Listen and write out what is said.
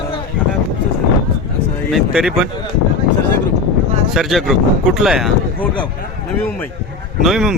नाही, तरी पण. सर्जा ग्रुप. सर्जा ग्रुप. कुठला आहे हा? घोडगाव, नवी मुंबई. नवी मुंबई.